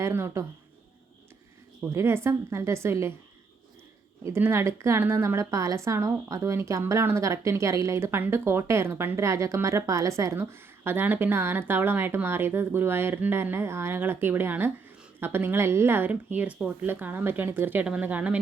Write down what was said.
ആയിരുന്നു കേട്ടോ. ഒരു രസം, നല്ല രസമില്ലേ? ഇതിന് നടുക്ക് കാണുന്നത് നമ്മുടെ പാലസാണോ അതോ എനിക്ക് അമ്പലമാണോ എന്ന് കറക്റ്റ് എനിക്കറിയില്ല. ഇത് പണ്ട് കോട്ടയായിരുന്നു, പണ്ട് രാജാക്കന്മാരുടെ പാലസായിരുന്നു. അതാണ് പിന്നെ ആനത്താവളമായിട്ട് മാറിയത്. ഗുരുവായൂരിന്റെ തന്നെ ആനകളൊക്കെ ഇവിടെയാണ്. അപ്പം നിങ്ങളെല്ലാവരും ഈ ഒരു സ്പോട്ടിൽ കാണാൻ പറ്റുവാണെങ്കിൽ തീർച്ചയായിട്ടും വന്ന് കാണണം.